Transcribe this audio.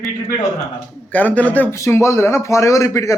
Repeat repeat होत राहणार. कारण त्याला ते सिम्बॉल दिला ना, for ever repeat.